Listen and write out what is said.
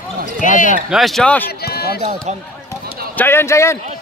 Nice, Josh. Calm down, calm. JN, JN.